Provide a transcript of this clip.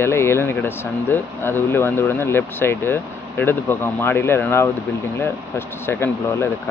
ஏழனி கடை சந்து, அது உள்ளே வந்த உடனே லெஃப்ட் சைடு இடது பக்கம் மாடியில் ரெண்டாவது பில்டிங்கில் ஃபஸ்ட் செகண்ட் ஃப்ளோரில் இது.